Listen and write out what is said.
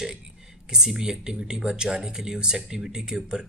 जाएगी। किसी भी एक्टिविटी पर जाने के लिए उस एक्टिविटी के ऊपर।